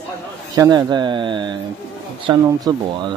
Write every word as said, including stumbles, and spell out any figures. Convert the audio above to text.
现在在山东淄博。